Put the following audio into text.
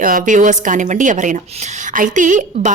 Viewers కానివ్వండి, ఎవరైనా. అయితే.